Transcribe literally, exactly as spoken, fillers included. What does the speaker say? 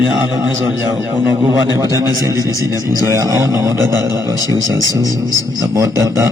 များအားလုံးမြတ်စွာဘုရားကိုဂုဏ်တော်ကိုးပါးနဲ့ပဋ္ဌာန်းနှစ်ဆယ့်လေးပစ္စည်းနဲ့ပူဇော်ရအောင်။နမောတတသုံးခေါက်ရှိဥစ္စာဆိုနမောတတ။